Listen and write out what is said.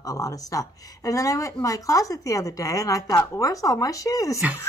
A lot of stuff. And then I went in my closet the other day and I thought, well, where's all my shoes?